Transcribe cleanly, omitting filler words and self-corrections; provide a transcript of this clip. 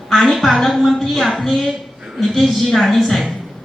आणि पालकमंत्री आपले नितेशजी राणे साहेब.